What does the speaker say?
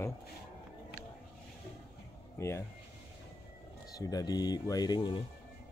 Ini ya, sudah di wiring ini.